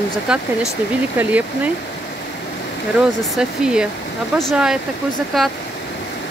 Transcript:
Закат, конечно, великолепный. Роза София обожает такой закат.